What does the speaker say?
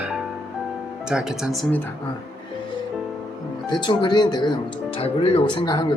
자, 괜찮습니다. 대충 그리는데 그냥 좀 잘 그리려고 생각한 거.